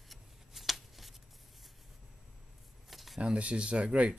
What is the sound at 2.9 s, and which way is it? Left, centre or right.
Shuffling cards, centre.